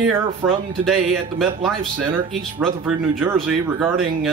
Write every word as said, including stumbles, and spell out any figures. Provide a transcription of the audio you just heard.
Here from today at the MetLife Center, East Rutherford, New Jersey, regarding